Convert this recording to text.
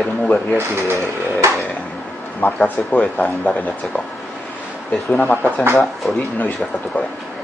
Eremu berriak markatzeko eta indarrean jartzeko. Ez duena markatzen da hori noiz gertatuko den.